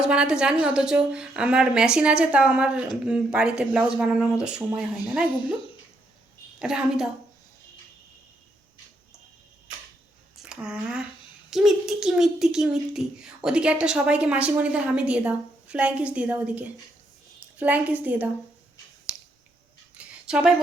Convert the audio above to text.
বানাতে জানি, অথচ আমার মেশিন আছে, তাও আমার বাড়িতে ব্লাউজ বানানোর মতো সময় হয় না। না গুবলু, এটা আমি দাও। আহ কি মিত্তি, কি মিত্তি, কি মিত্তি। ওদিকে একটা সবাইকে মাসিমণিদের হামি দিয়ে দাও, ফ্ল্যাঙ্কিস দিয়ে দাও, ওদিকে ফ্ল্যাঙ্কিস দিয়ে দাও সবাই।